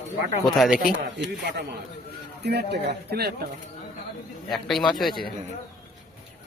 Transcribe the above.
কোথায় দেখি? 3000 টাকা। 3000 টাকা। একটাই মাছ হয়েছে।